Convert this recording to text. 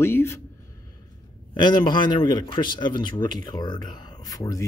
Sleeve. And then behind there, we got a Chris Evans rookie card for the